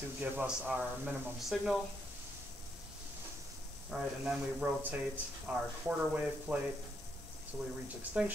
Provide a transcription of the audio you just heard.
To give us our minimum signal, right? And then we rotate our quarter wave plate so we reach extinction.